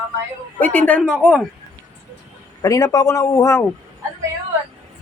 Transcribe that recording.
Uy, tindahan mo ako. Kanina pa ako nauuhaw. Ano ba yun?